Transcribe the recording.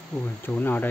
Ui, chỗ nào đây?